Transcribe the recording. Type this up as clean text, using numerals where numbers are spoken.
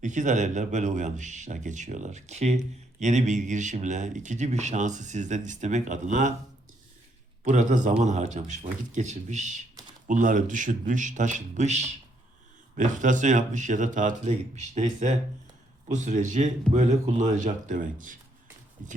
İkiz alevler böyle uyanışa geçiyorlar ki yeni bir girişimle ikinci bir şansı sizden istemek adına burada zaman harcamış, vakit geçirmiş, bunları düşünmüş, taşınmış, meditasyon yapmış ya da tatile gitmiş. Neyse, bu süreci böyle kullanacak demek.